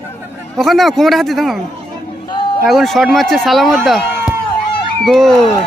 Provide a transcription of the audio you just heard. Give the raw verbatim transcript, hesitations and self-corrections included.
ওখানে দাও, কোমরে হাতে দাও। এখন শট মারছে সালামত দা, গোল।